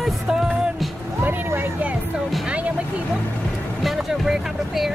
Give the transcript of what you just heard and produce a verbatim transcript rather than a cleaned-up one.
Son. But anyway, yes, so I am Akiba, manager of Red Carpet Affairs.